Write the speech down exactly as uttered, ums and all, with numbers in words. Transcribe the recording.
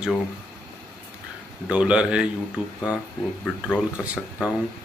जो डॉलर है यूट्यूब का वो विड्रॉल कर सकता हूँ।